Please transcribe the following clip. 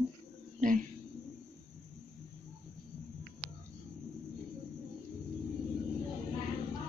Đây.